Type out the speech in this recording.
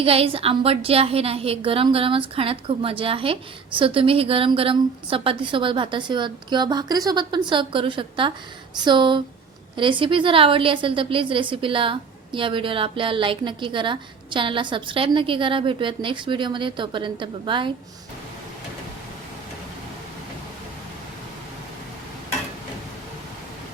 Guys, आंबट जे आहे ना, हे गरम गरमच खाण्यात खूप मजा आहे. सो तुम्ही हे गरम गरम चपातीसोबत, भातासोबत किंवा भाकरीसोबत पण सर्व करू शकता. सो रेसिपी जर आवडली असेल तर प्लीज रेसिपीला, या व्हिडिओला आपल्या लाईक नक्की करा, चॅनलला सबस्क्राईब नक्की करा. भेटूयात नेक्स्ट व्हिडिओमध्ये, तोपर्यंत बाय.